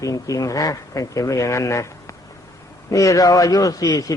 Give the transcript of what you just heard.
จริงๆฮะท่านเขียนไว้อย่างนั้นนะ นี่เราอายุ